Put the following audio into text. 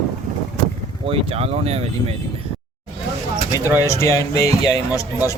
કોઈ ચાલો ને હવે ધીમે ધીમે. મિત્રો, એસટી આવીને બે ગયા મસ્ત બસ.